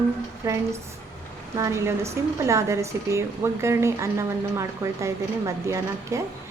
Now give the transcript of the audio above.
Friends, ನಾನಿಲ್ಲಿ ಒಂದು simple ಆದ ರೆಸಿಪಿ ಒಗ್ಗರಣೆ ಅನ್ನವನ್ನು ಮಾಡ್ಕೊಳ್ತಾ ಇದ್ದೇನೆ ಮಧ್ಯಾಹ್ನಕ್ಕೆ.